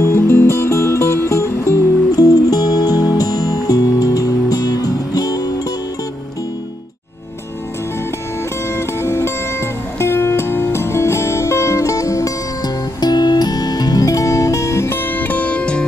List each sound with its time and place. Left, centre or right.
0.0 s music: left
2.1 s music: left
8.7 s music: left; by 15.8 s centre